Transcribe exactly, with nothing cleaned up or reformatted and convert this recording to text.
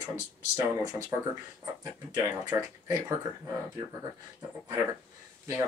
One's Stone, which one's Parker. Uh, getting off track. Hey, Parker, uh, Peter Parker, no, whatever. Being off.